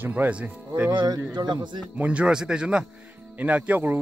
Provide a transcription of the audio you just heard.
Jun pra ase. Tai duijon bi ekdam monjur ase tai jun na. Ena kiya kuru.